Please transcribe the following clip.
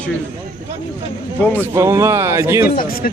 Полностью. Сполна один.